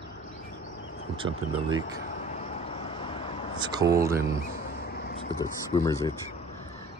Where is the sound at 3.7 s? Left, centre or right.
Centre.